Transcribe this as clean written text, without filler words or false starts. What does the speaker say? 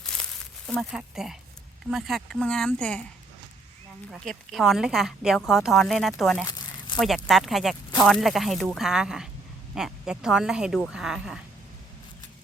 ก็มาคักแต่ก็มาคักก็มางามแต่ ยังค่ะเก็บถอนเลยค่ะ เดี๋ยวขอถอนเลยนะตัวเนี่ย ว่าอยากตัดค่ะ อยากถอนแล้วก็ให้ดูขาค่ะ เนี่ย อยากถอนแล้วให้ดูขาค่ะ